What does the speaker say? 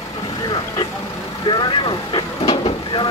Sierra Lima. Sierra.